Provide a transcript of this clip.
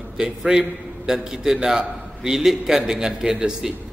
Time frame dan kita nak relatekan dengan candlestick.